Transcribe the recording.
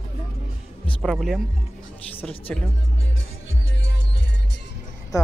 Без проблем. Сейчас расстелю.